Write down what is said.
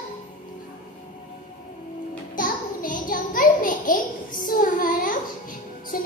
तब उन्हें जंगल में एक सुहाना।